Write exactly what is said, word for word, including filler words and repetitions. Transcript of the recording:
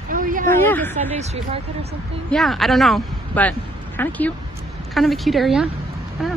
Oh yeah, But yeah. Like a Sunday street market or something? Yeah, I don't know, but kind of cute. Kind of a cute area. I don't know.